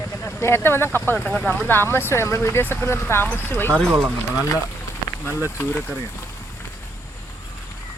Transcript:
നേരത്തെ വന്നാൽ കപ്പ കിട്ടും കേട്ടോ. നമ്മൾ താമസിച്ചു പോയി. നമ്മൾ വീഡിയോസൊക്കെ താമസിച്ചു പോയി. കറി കൊള്ളാം കേട്ടോ. നല്ല നല്ല ചൂരക്കറിയാണ്.